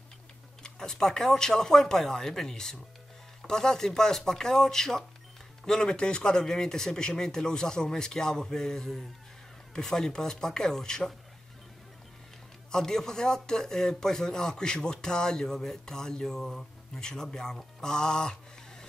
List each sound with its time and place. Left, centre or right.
0.7 s speech: centre
12.7 s speech: centre
17.6 s music: centre